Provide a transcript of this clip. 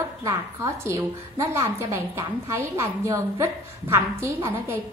Rất là khó chịu, nó làm cho bạn cảm thấy là nhờn rít, thậm chí là nó gây.